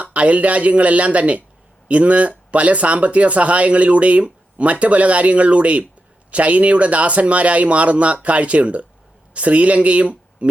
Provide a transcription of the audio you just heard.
അയൽ രാജ്യങ്ങളെല്ലാം തന്നെ ഇന്ന് പല സാമ്പത്തിക സഹായങ്ങളിലൂടെയും മറ്റ് പല കാര്യങ്ങളിലൂടെയും ചൈനയുടെ ദാസന്മാരായി മാറുന്ന കാഴ്ചയുണ്ട്. ശ്രീലങ്കയും.